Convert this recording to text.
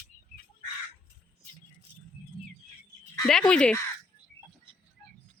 দেখ ওই যে।